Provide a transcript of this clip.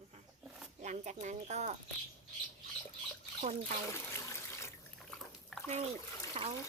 ค่ะหลังจากนั้นก็ คนไป ให้เขา